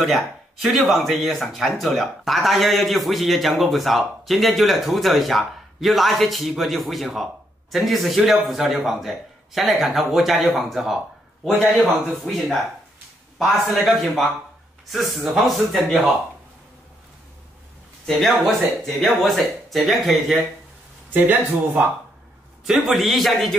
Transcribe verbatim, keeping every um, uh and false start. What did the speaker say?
年，修的房子也上千座了，大大小小的户型也见过不少。今天就来吐槽一下，有哪些奇怪的户型哈？真的是修了不少的房子。先来看看我家的房子哈，我家的房子户型呢，八十来个平方，是四方四正的哈。这边卧室，这边卧室，这边客厅，这边厨房。最不理想的就。